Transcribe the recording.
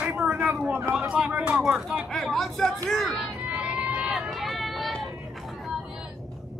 Favor another one, though. Let's get ready to work. Hey, mindset's here.